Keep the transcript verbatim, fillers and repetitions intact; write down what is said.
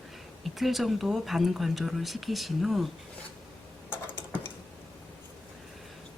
이틀 정도 반건조를 시키신 후.